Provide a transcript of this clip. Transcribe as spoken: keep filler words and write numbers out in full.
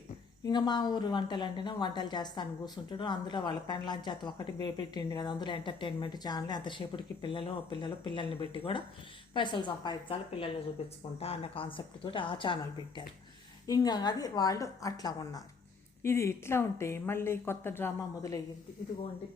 ఇంకా మా ఊరు వంటలు అంటేనే వంటలు చేస్తాను కూర్చుంటాడు. అందులో వాళ్ళ పెండ్లాం చేత ఒకటి పెట్టిండు కదా, అందులో ఎంటర్టైన్మెంట్ ఛానల్. ఎంతసేపటికి పిల్లలు పిల్లలు పిల్లల్ని పెట్టి కూడా పైసలు సంపాదించాలి, పిల్లల్ని చూపించుకుంటా అన్న కాన్సెప్ట్ తోటి ఆ ఛానల్ పెట్టారు. ఇంకా అది వాళ్ళు అట్లా ఉన్నారు. ఇది ఇట్లా ఉంటే మళ్ళీ కొత్త డ్రామా మొదలయ్యింది. ఇదిగోండి.